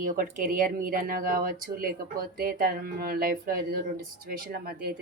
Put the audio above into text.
ఒకటి కెరియర్ మీదన్నా కావచ్చు, లేకపోతే తన లైఫ్లో ఏదో రెండు సిచ్యువేషన్ల మధ్య అయితే.